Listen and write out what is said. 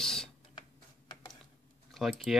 Click